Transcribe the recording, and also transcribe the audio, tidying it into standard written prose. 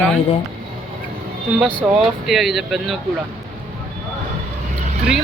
ಇದೆ. ತುಂಬ ಸಾಫ್ಟಿಯಾಗಿದೆ ಬನ್ನು ಕೂಡ. ಕ್ರೀಮ್.